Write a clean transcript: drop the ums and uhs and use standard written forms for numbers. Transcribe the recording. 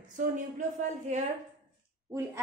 So nucleophile here will